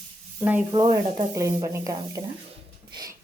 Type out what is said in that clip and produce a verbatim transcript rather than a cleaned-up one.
நான் இவ்வளோ இடத்த க்ளீன் பண்ணி காமிக்கிறேன்.